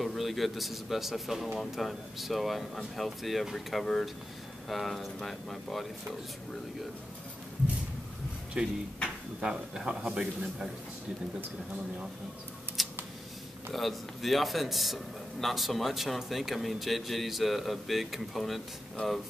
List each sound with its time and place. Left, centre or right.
0.0 s speech: centre
8.6 s a man's voice: right
12.8 s scissors: centre
13.7 s speech: centre
19.0 s speech: left